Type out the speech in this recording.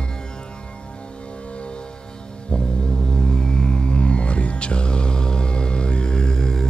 Om Marichaye.